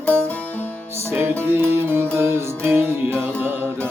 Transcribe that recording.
Sevdiğim kız dünyalara.